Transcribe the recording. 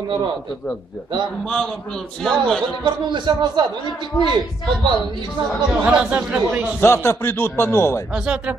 Наради. Да? Мало было, все Мало, вони вернулися назад, вони втекли з підвалу. Їх А на завтра прийшли. Завтра придут по новой. А завтра.